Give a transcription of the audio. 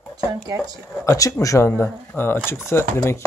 Çünkü açık. Açık mı şu anda? Aa, açıksa demek ki.